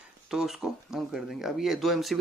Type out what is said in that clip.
तो उसको हम कर देंगे। अब ये दो MCB।